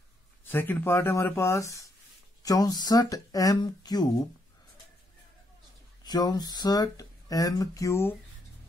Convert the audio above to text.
Second part है हमारे पास 64 m cube, 64 m cube।